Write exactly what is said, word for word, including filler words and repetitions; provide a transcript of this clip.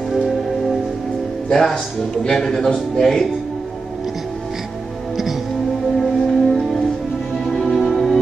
Τεράστιο, το βλέπετε εδώ στην Tate.